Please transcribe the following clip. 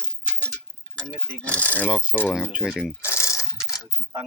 มันไม่ติด ใช้ลอกโซ่นะครับ ช่วยดึง ติดตั้ง